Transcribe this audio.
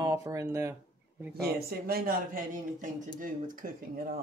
Offering the, what do you call it? Yes, it may not have had anything to do with cooking at all.